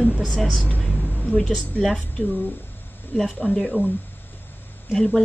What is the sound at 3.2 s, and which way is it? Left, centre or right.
Speech, centre.